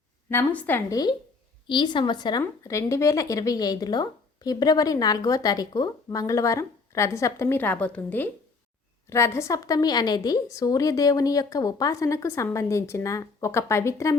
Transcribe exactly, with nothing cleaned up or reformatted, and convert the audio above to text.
నమస్తే అండి. ఈ సంవత్సరం రెండు వేల ఇరవై ఐదులో ఫిబ్రవరి నాలుగవ తారీఖు మంగళవారం రథసప్తమి రాబోతుంది. రథసప్తమి అనేది సూర్యదేవుని యొక్క ఉపాసనకు సంబంధించిన ఒక పవిత్రమైన.